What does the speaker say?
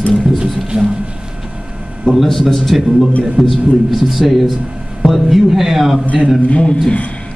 The epistles of John. But let's take a look at this, please. It says, but you have an anointing.